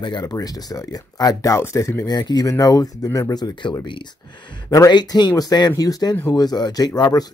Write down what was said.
I got a bridge to sell you. I doubt Stephanie McMahon can even know the members of the Killer Bees. Number 18 was Sam Houston, who is Jake Roberts'